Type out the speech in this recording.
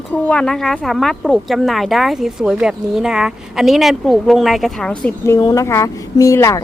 ครัวนะคะ สามารถปลูกจำหน่ายได้สวยๆแบบนี้นะคะ อันนี้แนนปลูกลงในกระถาง 10 นิ้วนะคะ มีหลาก